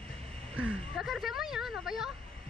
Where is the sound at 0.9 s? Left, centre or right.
Centre.